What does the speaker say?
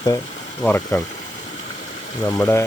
വർക്കാണ്. നമ്മുടെ.